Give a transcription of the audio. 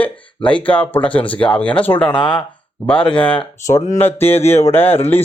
Lyca ப்ரொடக்ஷன்ஸுக்கு. அவங்க என்ன சொல்கிறாங்கன்னா, பாருங்க, சொன்ன தேதியை விட ரிலீஸ்.